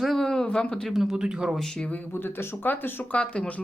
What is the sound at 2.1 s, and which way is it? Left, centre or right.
Speech, left.